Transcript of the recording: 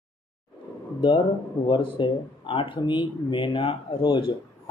દર વર્ષે 8મી મેના રોજ.